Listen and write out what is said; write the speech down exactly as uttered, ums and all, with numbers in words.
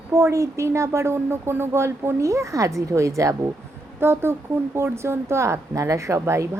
পরের দিন আবার অন্য কোনো গল্প নিয়ে হাজির হয়ে যাব। ততক্ষণ পর্যন্ত আপনারা সবাই।